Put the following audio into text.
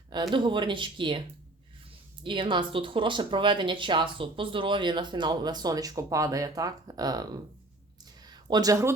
Договорнячки. І в нас тут хороше проведення часу, по здоров'ю на фінал сонечко падає, так? Отже, грудень.